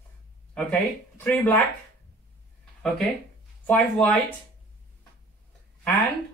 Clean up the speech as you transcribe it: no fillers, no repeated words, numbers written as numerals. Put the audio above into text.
Okay, 3 black, okay, 5 white, and